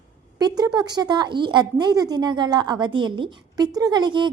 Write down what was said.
ಪಿತೃಪಕ್ಷದ ಈ 15 ದಿನಗಳ ಅವಧಿಯಲ್ಲಿ ಪಿತೃಗಳಿಗೆ.